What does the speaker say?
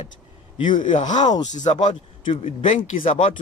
Your house is about to, bank is about to.